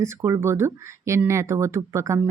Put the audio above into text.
ಸೇರಿಸ್ಕೊಳ್ಬೋದು. ಎಣ್ಣೆ ಅಥವಾ ತುಪ್ಪ ಕಮ್ಮಿ.